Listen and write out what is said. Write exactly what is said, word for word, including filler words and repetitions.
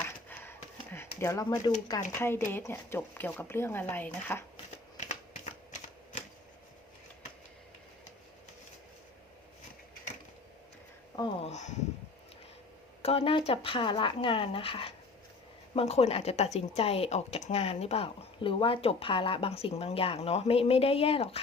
เดี๋ยวเรามาดูการไพ่ Death เนี่ยจบเกี่ยวกับเรื่องอะไรนะคะ อ๋อ ก็น่าจะภาระงานนะคะ บางคนอาจจะตัดสินใจออกจากงานหรือเปล่า หรือว่าจบภาระบางสิ่งบางอย่างเนาะ ไม่ไม่ได้แย่หรอกค่ะ